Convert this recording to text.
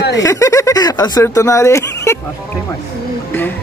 Acertou na areia. Acho que tem mais. Não.